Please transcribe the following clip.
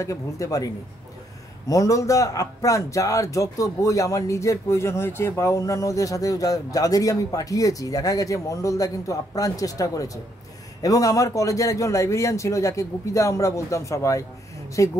ভুলতে পারিনি। মণ্ডলদা আপ্রাণ, যার যত বই আমার নিজের প্রয়োজন হয়েছে বা অন্যান্যদের সাথে যাদেরই আমি পাঠিয়েছি, দেখা গেছে মণ্ডলদা কিন্তু আপ্রাণ চেষ্টা করেছে। এবং আমার কলেজের একজন লাইব্রেরিয়ান ছিল, যাকে গুপিদা আমরা বলতাম সবাই, সেই।